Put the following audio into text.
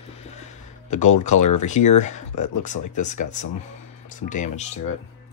The gold color over here, but it looks like this got some damage to it.